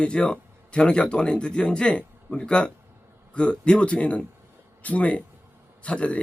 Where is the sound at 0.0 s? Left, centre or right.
Centre.